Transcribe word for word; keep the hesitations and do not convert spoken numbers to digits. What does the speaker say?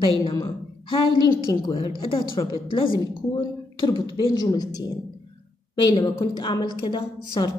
بينما هاي linking word، أداة ربط، لازم تكون تربط بين جملتين. بينما كنت أعمل كذا صار.